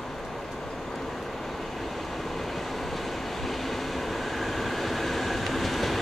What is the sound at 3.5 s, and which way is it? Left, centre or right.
Train, centre.